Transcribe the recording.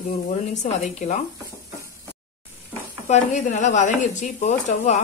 இது ஒரு நிமிஷம் வதக்கலாம். பாருங்க, இது நல்லா வதங்கிருச்சு. இப்போ ஸ்டவ்.